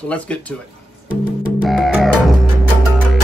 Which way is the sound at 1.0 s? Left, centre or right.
Centre.